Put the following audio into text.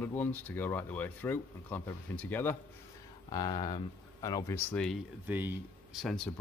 Ones to go right the way through and clamp everything together. And obviously the sensor.